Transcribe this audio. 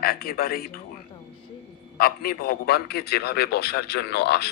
একেবারেই ভুল। আপনি ভগবানকে যেভাবে বসার জন্য।